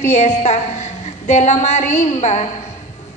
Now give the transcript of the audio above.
Fiesta de la Marimba.